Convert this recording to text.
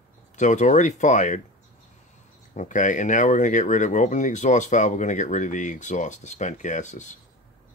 So it's already fired. Okay, and now we're going to get rid of, we're opening the exhaust valve, we're going to get rid of the exhaust, the spent gases.